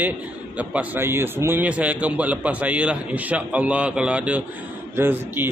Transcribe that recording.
Lepas raya. Semuanya saya akan buat lepas raya lah, insya-Allah kalau ada rezeki.